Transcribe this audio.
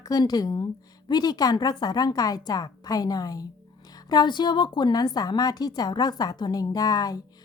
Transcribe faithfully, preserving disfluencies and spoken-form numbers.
ขึ้นถึงวิธีการรักษาร่างกายจากภายใน เราเชื่อว่าคุณนั้นสามารถที่จะรักษาตนเองได้